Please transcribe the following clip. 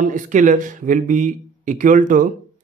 Scalar will be equal to